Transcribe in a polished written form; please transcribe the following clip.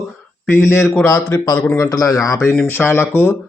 పీలేరుకు రాత్రి 11 గంటల 50 నిమిషాలకు.